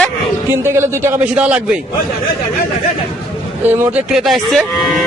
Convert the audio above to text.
কিনতে গেলে 2 টাকা বেশি দেওয়া লাগবেই। এই মুহূর্তে ক্রেতা এসছে।